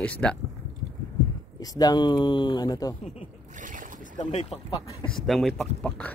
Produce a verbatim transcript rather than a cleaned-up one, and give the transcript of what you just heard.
Isda. Isdang ano to? Isdang may pakpak. Isdang may pakpak.